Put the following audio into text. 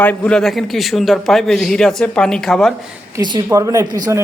পাইপগুলো দেখেন কি সুন্দর পাইপ, এই হির আছে, পানি খাবার কিছুই পড়বে না। এই পিছনে।